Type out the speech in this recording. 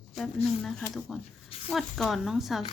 แป๊บหนึ่งนะคะทุกคน งวดก่อนน้องสาว